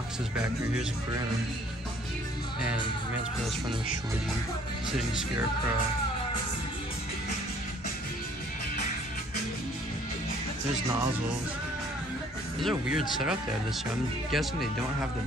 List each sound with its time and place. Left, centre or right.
12.5 s speech: centre
14.3 s speech: centre